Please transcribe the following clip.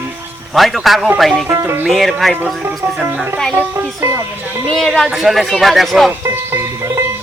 ভয় তো কাকেও পাইনি, কিন্তু মেয়ের ভাই বুঝতেছেন না। তাইলে কিছুই হবে না, মেয়ে রাজি তুমি আসলে শোভা দেখো। রাজি, সব ঠিক।